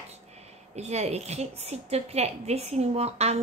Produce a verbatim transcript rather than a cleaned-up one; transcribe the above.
J'ai écrit, s'il te plaît, dessine-moi un.